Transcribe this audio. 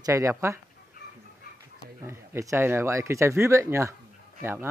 Chay đẹp quá. Cái chay này gọi cây chay VIP ấy nhỉ. Đẹp lắm.